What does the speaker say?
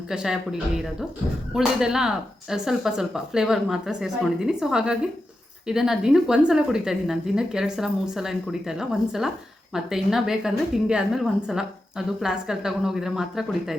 ಕಷಾಯ ಪುಡಿಲಿ ಇರೋದು. ಉಳಿದಿದ್ದೆಲ್ಲ ಸ್ವಲ್ಪ ಸ್ವಲ್ಪ ಫ್ಲೇವರ್ಗೆ ಮಾತ್ರ ಸೇರಿಸ್ಕೊಂಡಿದ್ದೀನಿ. ಸೊ ಹಾಗಾಗಿ ಇದನ್ನು ದಿನಕ್ಕೆ ಒಂದು ಸಲ ಕುಡಿತಾ ಇದ್ದೀನಿ ನಾನು. ದಿನಕ್ಕೆ ಎರಡು ಸಲ ಮೂರು ಸಲ ಏನು ಕುಡಿತಾ ಇಲ್ಲ, ಒಂದು ಸಲ. ಮತ್ತು ಇನ್ನೂ ಬೇಕಂದರೆ ತಿಂಡಿ ಆದಮೇಲೆ ಒಂದು ಸಲ, ಅದು ಫ್ಲಾಸ್ಕಲ್ಲಿ ತೊಗೊಂಡು ಹೋಗಿದ್ರೆ ಮಾತ್ರ ಕುಡಿತಾ ಇದ್ದೀನಿ.